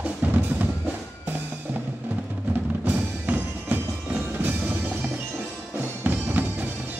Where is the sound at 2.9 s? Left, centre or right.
Right.